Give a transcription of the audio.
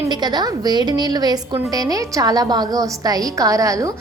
పిండి కదా, వేడి నీళ్ళు వేసుకుంటేనే చాలా బాగా వస్తాయి కారాలు.